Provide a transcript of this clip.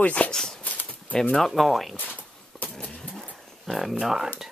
Moses. I'm not going. I'm not.